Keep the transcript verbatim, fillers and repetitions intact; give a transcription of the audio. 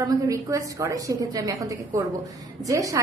আমাকে রিকোয়েস্ট করে, সেক্ষেত্রে আমি এখন থেকে করব যে।